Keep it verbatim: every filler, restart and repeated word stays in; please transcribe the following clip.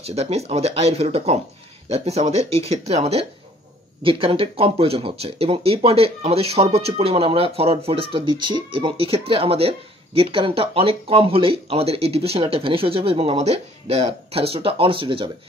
That means আমাদের আয়ের ভ্যালুটা কম, that means আমাদের এই ক্ষেত্রে আমাদের গেট কারেন্টের কম প্রয়োজন হচ্ছে এবং এই পয়েন্টে আমাদের সর্বোচ্চ পরিমাণ আমরা ফরওয়ার্ড ভোল্টেজটা দিচ্ছি এবং এক্ষেত্রে আমাদের গেট কারেন্টটা অনেক কম হলেই আমাদের এই ডিপ্লেশন লেয়ারটা ভ্যানিশ হয়ে যাবে এবং আমাদের থাইরিস্টরটা অন স্টেটে যাবে।